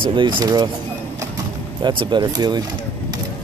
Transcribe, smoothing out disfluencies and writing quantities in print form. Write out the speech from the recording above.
It leaves the roof. That's a better feeling.